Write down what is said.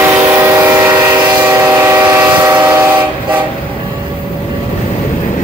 (no speech)